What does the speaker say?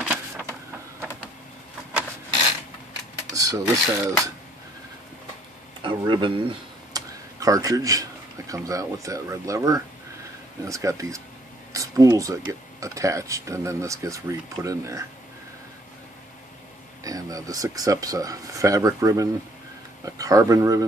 So this has a ribbon cartridge that comes out with that red lever, and it's got these spools that get attached, and then this gets re-put in there. And this accepts a fabric ribbon, a carbon ribbon.